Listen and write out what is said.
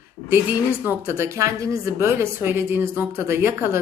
Dediğiniz noktada, kendinizi böyle söylediğiniz noktada.